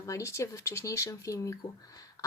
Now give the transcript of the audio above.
We wcześniejszym filmiku.